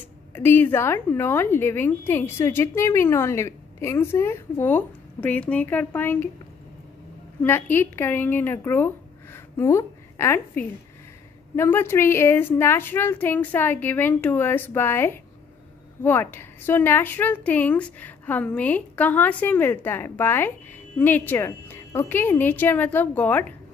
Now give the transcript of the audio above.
These are non living things. So जितने भी non living things हैं वो ब्रीथ नहीं कर पाएंगे, ना ईट करेंगे, ना grow, move and feel. Number 3 is natural things are given to us by what? So natural things हमें कहाँ से मिलता है? By nature. Okay, nature मतलब गॉड।